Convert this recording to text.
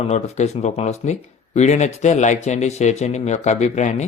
Notification రూపంలో వస్తుంది. Video నచ్చితే లైక్ చేయండి, షేర్ చేయండి. మీ యొక్క అభిప్రాయాన్ని.